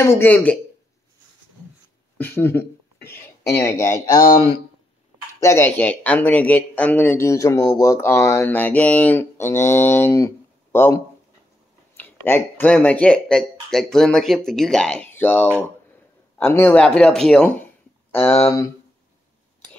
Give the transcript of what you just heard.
Who blamed it. Anyway, guys, like I said, I'm gonna do some more work on my game, and then, well, that's pretty much it. That's pretty much it for you guys. So, I'm gonna wrap it up here.